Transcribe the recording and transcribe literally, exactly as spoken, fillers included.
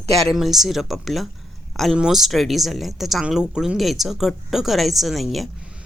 Caramel syrup आपलं almost ready झालं आहे. तर चांगलं उकळून घ्यायचं, घट्ट करायचं नाही आहे.